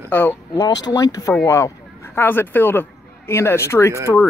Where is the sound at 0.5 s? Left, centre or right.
Left.